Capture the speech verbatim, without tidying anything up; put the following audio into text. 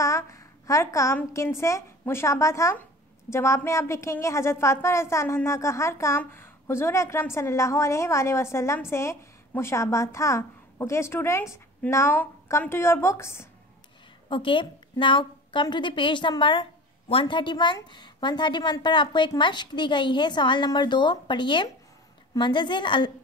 का हर काम किन से मुशाबा था? जवाब में आप लिखेंगे, हज़रत फ़ातिमा रज़ी का हर काम हुज़ूर अकरम सल्लल्लाहु अलैहि वसल्लम से मुशाबा था। Okay students, now come to your books. Okay, now come to the page number one thirty one. One thirty one पर आपको एक मश्क दी गई है। सवाल नंबर दो पढ़िए। मंदरजा।